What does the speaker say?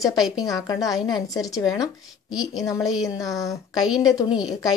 Piping ആക്കേണ്ടത് അതിനനുസരിച്ച് വേണം ഈ നമ്മൾ ഈ കൈയിന്റെ തുണി.